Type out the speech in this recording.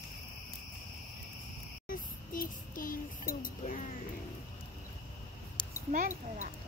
The sticks getting so burned. It's meant for that.